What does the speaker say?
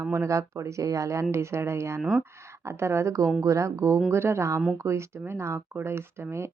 మునగాకు పొడి చేయాలి అని డిసైడ్ అయ్యాను. ఆ తర్వాత గోంగూర రాముకు ఇష్టమే, నాకు కూడా ఇష్టమే.